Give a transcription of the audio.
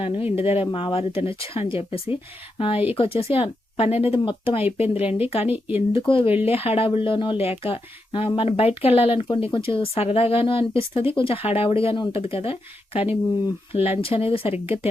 ఇంటి దగ్గర మా వారు తినొచ్చు అని చెప్పేసి. ఇక వచ్చేసి పని అనేది మొత్తం అయిపోయిందిలేండి. కానీ ఎందుకో వెళ్ళే హడావుడిలోనో లేక మనం బయటకు వెళ్ళాలనుకోండి కొంచెం సరదాగాను అనిపిస్తుంది, కొంచెం హడావుడిగాను ఉంటుంది కదా. కానీ లంచ్ అనేది సరిగ్గా.